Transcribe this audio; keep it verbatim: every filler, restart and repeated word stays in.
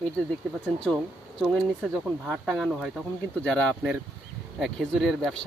এই যে দেখতে পাচ্ছেন চোঙ, চোঙের নিচে যখন ভাঁড় টাঙানো হয় তখন কিন্তু যারা আপনার খেজুরের ব্যবসা।